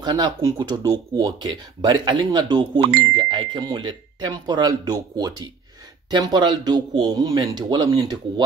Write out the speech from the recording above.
Kana kunkuto dookuwo ke, bari ali ŋa dookuwo ɲiŋ ke, a ye ke moolu ye temporal dookuwo ti. Temporal dookuwo mu meŋ ti, wo le mu ɲiŋ ti ko.